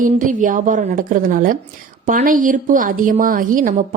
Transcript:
இன்றி வியாபாரம் நடக்கிறதுனால பண இருப்பு அதிகமாக ஆகி நம்ம.